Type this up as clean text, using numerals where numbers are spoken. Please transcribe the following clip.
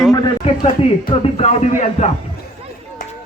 साठी प्रदीप गावदेवी यांचा.